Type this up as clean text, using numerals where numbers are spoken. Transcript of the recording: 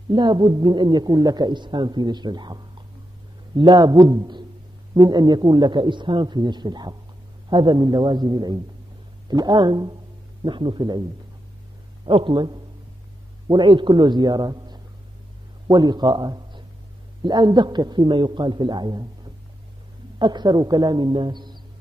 لا بد من أن يكون لك إسهام في نشر الحق، لا بد من أن يكون لك إسهام في نشر الحق، هذا من لوازم العيد. الآن نحن في العيد عطلة، والعيد كله زيارات ولقاءات. الآن دقق فيما يقال في الأعياد، أكثر كلام الناس.